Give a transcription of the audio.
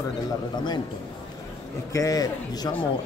Dell'arredamento e che diciamo